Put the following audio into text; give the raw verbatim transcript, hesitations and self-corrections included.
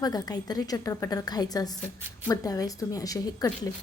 बघा, काहीतरी चटरपटर खायचं असतं, मग त्यावेळेस तुम्ही असे हे कटलेट.